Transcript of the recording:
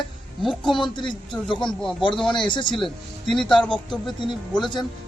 মুখ্যমন্ত্রী যখন বর্ধমানে এসেছিলেন, তিনি তার বক্তব্যে তিনি বলেছেন।